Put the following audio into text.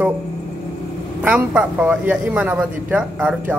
Tampak bahwa ia iman apa tidak harus.